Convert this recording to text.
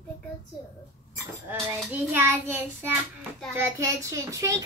我们今天要介绍昨天去 trick。